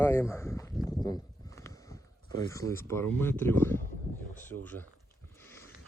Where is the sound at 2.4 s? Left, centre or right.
Centre.